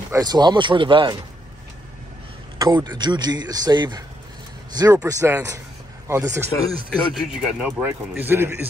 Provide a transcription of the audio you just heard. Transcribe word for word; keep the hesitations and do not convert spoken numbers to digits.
Right, so how much for the van? Code Juji, save zero percent on this expense. Code Juji got no break on this. Is it, is